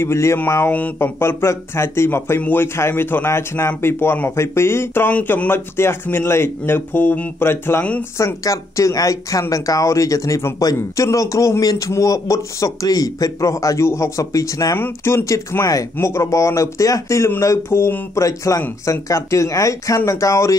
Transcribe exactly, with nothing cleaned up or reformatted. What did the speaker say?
វេលាម៉ោងប្រាំពីរព្រឹកថ្ងៃទីម្ភៃមួយខែមិថុនាឆ្នាំពីរពាន់ម្ភៃពីរ ត្រង់ចំណុចផ្ទះគ្មានលេខនៅភូមិព្រែកថ្លឹង សង្កាត់ជើងឯក ខណ្ឌដង្កោ រាជធានីភ្នំពេញ។ ជនរងគ្រោះមានឈ្មោះបុត្រសុគ្រី ភេទប្រុស អាយុហុកសិបពីរឆ្នាំ ជនជាតិខ្មែរ មុខរបរនៅផ្ទះ ទីលំនៅភូមិព្រែកថ្លឹង សង្កាត់ជើងឯក ខណ្ឌដង្កោ។